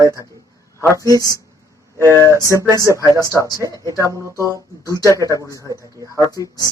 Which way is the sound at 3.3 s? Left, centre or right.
Left.